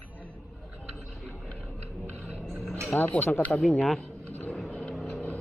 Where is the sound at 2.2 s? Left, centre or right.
Centre.